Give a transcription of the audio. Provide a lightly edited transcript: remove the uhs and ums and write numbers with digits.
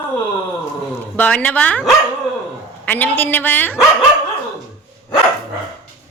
బాగున్నావా? అన్నం తిన్నావా?